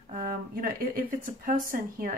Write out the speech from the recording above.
You know, if it's a person here,